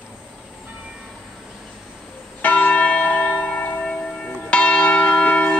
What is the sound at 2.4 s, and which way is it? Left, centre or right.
Church bell, left.